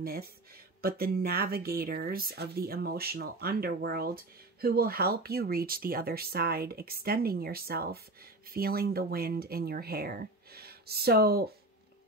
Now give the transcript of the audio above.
Myth, but the navigators of the emotional underworld who will help you reach the other side, extending yourself, feeling the wind in your hair. So